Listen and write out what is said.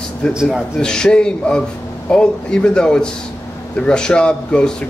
The shame of all, even though it's the Rashab goes to